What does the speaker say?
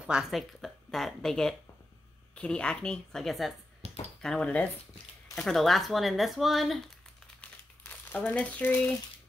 Plastic that they get kitty acne. So I guess that's kind of what it is. And for the last one in this one of a mystery.